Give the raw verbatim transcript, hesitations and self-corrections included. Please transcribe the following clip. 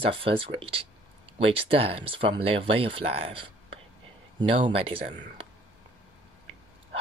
Are first-rate, which stems from their way of life, nomadism.